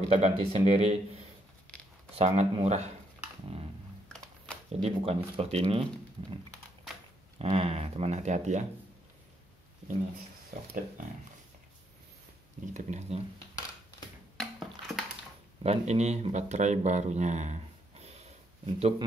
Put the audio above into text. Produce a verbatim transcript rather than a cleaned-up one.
Kita ganti sendiri sangat murah. Hmm. Jadi bukannya seperti ini. Nah, teman hati-hati ya. Ini soket. Nah, ini kita pindah sini. Dan ini baterai barunya. Untuk